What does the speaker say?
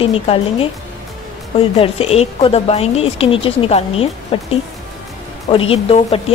निकालेंगे और इधर से एक को दबाएंगे, इसके नीचे से निकालनी है पट्टी, और ये दो पट्टियाँ।